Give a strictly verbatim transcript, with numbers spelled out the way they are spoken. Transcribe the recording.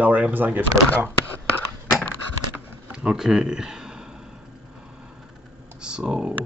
dollar Amazon gift card now. Okay. So.